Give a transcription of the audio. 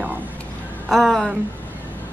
Um.